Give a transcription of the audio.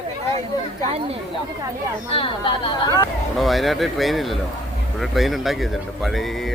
നമ്മുടെ വയനാട്ടിൽ ട്രെയിൻ ഇല്ലല്ലോ, ഇവിടെ ട്രെയിൻ ഉണ്ടാക്കി വെച്ചിട്ടുണ്ട്. പഴയ.